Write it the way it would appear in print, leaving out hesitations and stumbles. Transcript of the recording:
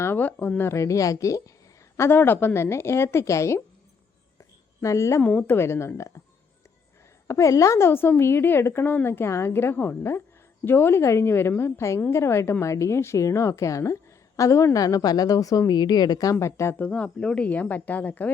മാവ് ഒന്ന് റെഡിയാക്കി. അതോടൊപ്പം തന്നെ ഏത്തയ്ക്കായും നല്ല മൂത്ത് വരുന്നുണ്ട്. അപ്പോൾ എല്ലാ ദിവസവും വീഡിയോ എടുക്കണമെന്നൊക്കെ ആഗ്രഹമുണ്ട്. ജോലി കഴിഞ്ഞ് വരുമ്പോൾ ഭയങ്കരമായിട്ട് മടിയും ക്ഷീണവും ഒക്കെയാണ്. അതുകൊണ്ടാണ് പല ദിവസവും വീഡിയോ എടുക്കാൻ പറ്റാത്തതും അപ്ലോഡ് ചെയ്യാൻ പറ്റാതൊക്കെ.